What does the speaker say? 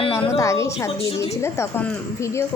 ননদ আগেই সাথ দিয়ে দিয়েছিল, তখন ভিডিও।